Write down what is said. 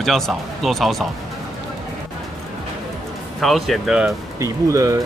比较少，肉超少，超咸的，底部的。